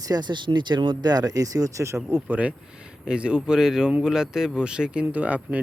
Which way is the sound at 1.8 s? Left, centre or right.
Right.